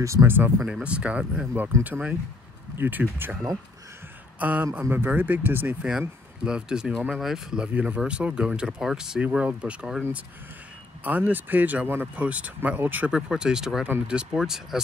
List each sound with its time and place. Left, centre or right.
0.0 s speech: right
0.6 s speech: centre
0.8 s speech: centre
5.9 s speech: centre
11.1 s speech: right
13.1 s speech: centre